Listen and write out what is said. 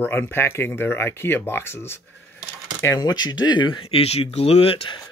Unpacking their IKEA boxes. And what you do is you glue it.